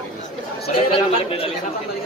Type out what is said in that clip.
Kenapa?